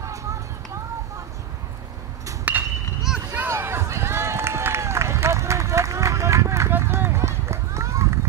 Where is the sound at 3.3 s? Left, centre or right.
Right.